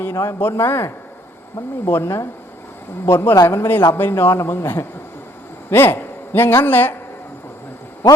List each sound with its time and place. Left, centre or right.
0.1 s speech: left
0.3 s a man's voice: left
3.9 s a man's voice: left